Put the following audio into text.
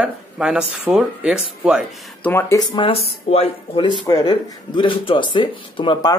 Minus 4xy। তোমার x minus Y whole স্কোয়ারের দুইটা সূত্র আছে, তোমরা।